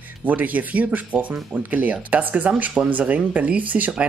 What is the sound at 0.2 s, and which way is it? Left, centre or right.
Speech, right.